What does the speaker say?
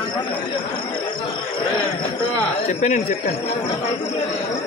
చెప్పానండి, చెప్పాను.